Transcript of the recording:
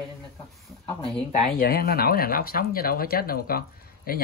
Ốc này hiện tại giờ nó nổi nè, là ốc sống chứ đâu phải chết đâu bà con. Để.